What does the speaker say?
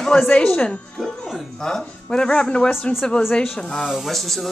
Civilization? Good one. Huh? Whatever happened to Western Civilization? Western Civilization.